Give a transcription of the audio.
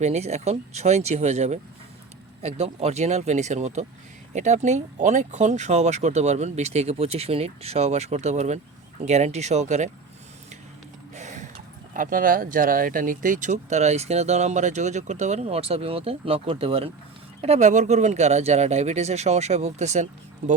Penis এখন 6 ইঞ্চি হয়ে যাবে, একদম অরিজিনাল পেনিসের মতো। এটা আপনি অনেকক্ষণ সহবাস করতে পারবেন, 20 থেকে 25 মিনিট সহবাস করতে পারবেন গ্যারান্টি সহকারে। আপনারা যারা এটা নিতে ইচ্ছুক তারা স্ক্রিনে দেওয়া নাম্বারে যোগাযোগ করতে পারেন, হোয়াটসঅ্যাপের মধ্যে নক করতে পারেন। এটা ব্যবহার করবেন কারা? যারা ডায়াবেটিসের সমস্যায় ভুগতেছেন।